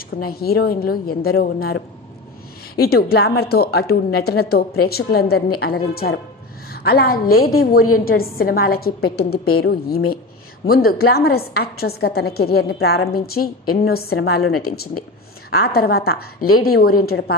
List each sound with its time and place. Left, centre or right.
0.1 s a woman's voice: left
15.6 s a woman's voice: left